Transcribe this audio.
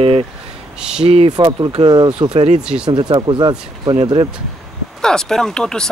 Și faptul că suferiți și sunteți acuzați pe nedrept. Da, sperăm totuși să